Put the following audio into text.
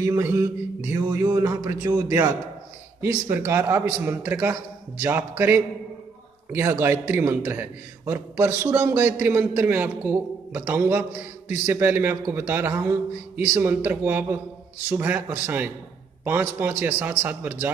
धीमहि धियो यो नः प्रचोदयात्। इस प्रकार आप इस मंत्र का जाप करें। यह गायत्री मंत्र है। और परशुराम गायत्री मंत्र मैं आपको बताऊंगा, तो इससे पहले मैं आपको बता रहा हूँ, इस मंत्र को आप सुबह और सायं 5-5 या 7-7 बार।